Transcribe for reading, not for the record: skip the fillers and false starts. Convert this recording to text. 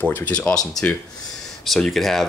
Ports, which is awesome too. So you could have